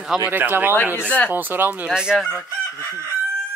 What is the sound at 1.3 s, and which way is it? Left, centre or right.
Speech, right.